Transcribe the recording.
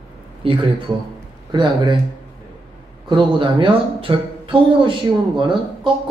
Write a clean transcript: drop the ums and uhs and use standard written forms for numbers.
이 그래프. 그래 안 그래? 그러고 나면 통으로 씌운 거는 꺾어.